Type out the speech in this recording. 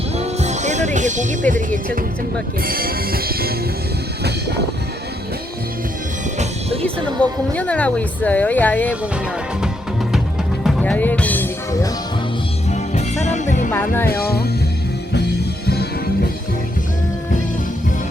배들이 이게 고기 배들이 이게 정박해. 여기서는 뭐 공연을 하고 있어요. 야외 공연. 야외 공연 있고요. 사람들이 많아요.